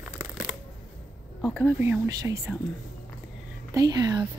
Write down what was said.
Oh, come over here. I want to show you something. They have